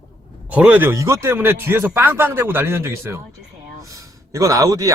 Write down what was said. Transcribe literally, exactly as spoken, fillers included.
걸어야 돼요. 이것 때문에 뒤에서 빵빵 대고 난리 난 적 있어요. 이건 아우디.